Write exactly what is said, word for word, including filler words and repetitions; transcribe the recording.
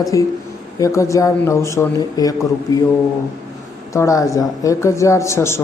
એક હજાર નવસો ને એક રૂપિયો. તળાજા એક હજાર છસો.